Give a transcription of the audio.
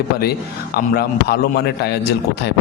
পারে আমরা ভালো মানের টায়ার জেল কোথায়।